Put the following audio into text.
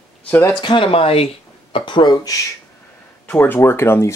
So that's kind of my approach towards working on these.